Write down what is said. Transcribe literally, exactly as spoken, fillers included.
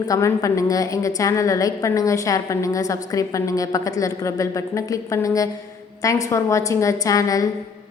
Comment பண்ணுங்கள். எங்கள் சேனலை லைக் பண்ணுங்கள், ஷேர் பண்ணுங்கள், சப்ஸ்கிரைப் பண்ணுங்கள். பக்கத்தில் இருக்கிற பெல் பட்டனை கிளிக் பண்ணுங்கள். Thanks for வாட்சிங் our channel.